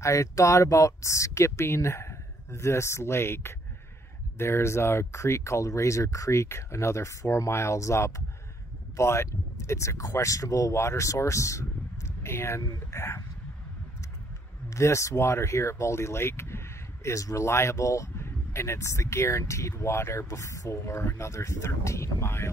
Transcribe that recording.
I had thought about skipping this lake. There's a creek called Razor Creek, another 4 miles up, but it's a questionable water source, and this water here at Baldy Lake is reliable, and it's the guaranteed water before another 13 miles.